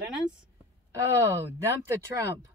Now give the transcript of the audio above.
Oh, dump the Trump.